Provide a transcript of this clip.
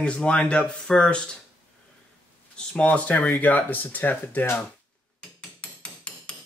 Is lined up first. Smallest hammer you got just to tap it down.